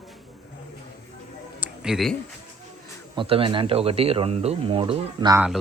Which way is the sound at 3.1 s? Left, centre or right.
Centre.